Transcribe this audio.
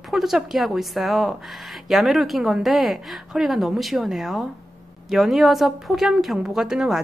폴드 접기 하고 있어요. 야매로 익힌 건데 허리가 너무 시원해요. 연이어서 폭염 경보가 뜨는